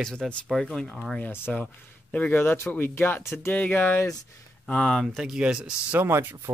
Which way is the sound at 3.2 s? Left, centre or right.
Left.